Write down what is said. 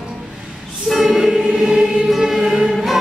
Sweet.